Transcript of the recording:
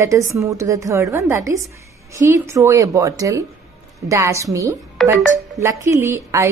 Let us move to the third one, that is, he threw a bottle dash me, but luckily I